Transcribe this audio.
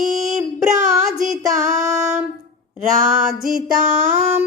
భ్రాజితాం రాజితాం.